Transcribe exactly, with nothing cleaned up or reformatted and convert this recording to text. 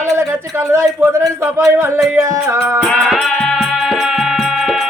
కళ్ళకి వచ్చి కళ్ళు అయిపోతారని సఫాయి మల్లయ్యా.